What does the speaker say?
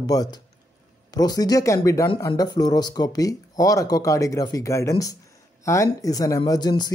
Birth. Procedure can be done under fluoroscopy or echocardiography guidance and is an emergency.